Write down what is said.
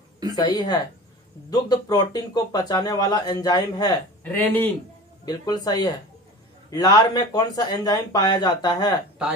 सही है। दुग्ध प्रोटीन को पचाने वाला एंजाइम है? रेनिन। बिल्कुल सही है। लार में कौन सा एंजाइम पाया जाता है?